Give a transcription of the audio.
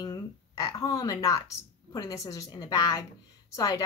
At home and not putting the scissors in the bag. So I